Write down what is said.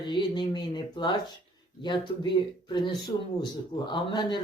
Рідний мій, не плач, я тобі принесу музику. А в мене